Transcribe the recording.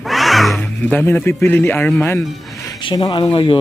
Ayan. Ang dami napipili ni Arman. Siya ng ano ngayon.